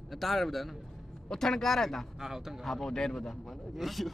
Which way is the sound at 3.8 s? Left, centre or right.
Centre.